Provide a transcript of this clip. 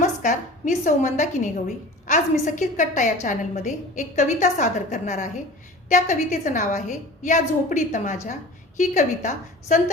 नमस्कार, मी सौमंदा किनेगवळी. आज मी सखी कट्टा या चॅनलमध्ये एक कविता सादर करणार आहे. त्या कवितेचं नाव आहे या झोपडीत माझ्या. ही कविता संत